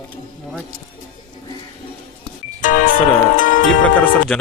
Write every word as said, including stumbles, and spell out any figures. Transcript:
Sir, ಈ ಪ್ರಕಾರ sir ಜನ.